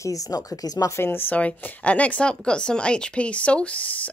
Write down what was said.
Not cookies, muffins, sorry. Next up, we've got some HP sauce.